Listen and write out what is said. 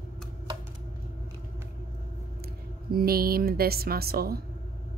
Name this muscle.